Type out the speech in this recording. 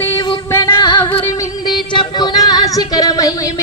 ఉప్పెన ఉరిమింది చప్పున శిఖరమయ్యి.